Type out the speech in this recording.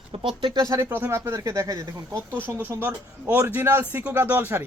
তো প্রত্যেকটা শাড়ি প্রথমে আপনাদেরকে দেখাই যায়। দেখুন কত সুন্দর সুন্দর অরিজিনাল সিকো গাদোয়াল শাড়ি।